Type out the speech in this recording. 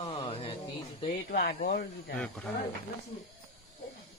এইটো আগৰ। কথা।